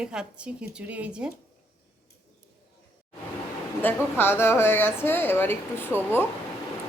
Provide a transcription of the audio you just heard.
খাচ্ছি খিচুড়ি। এই যে দেখো খাওয়া দাওয়া হয়ে গেছে, এবার একটু শোবো।